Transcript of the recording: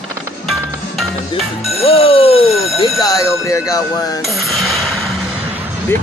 And this is, whoa, big guy over there got one. Big.